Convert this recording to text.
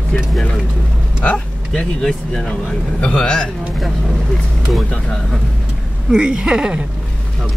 Hein ? Tiens, ki rès bien anba. Ouais. Kontan sa. Oui. Ah